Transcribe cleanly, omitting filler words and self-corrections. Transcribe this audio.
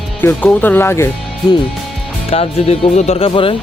কেউ কবুতর লাগে, কার যদি কবুতর দরকার পড়ে।